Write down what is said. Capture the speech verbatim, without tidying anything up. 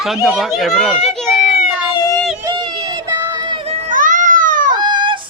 Sen de bak Ebrar. Gidiyorum ben.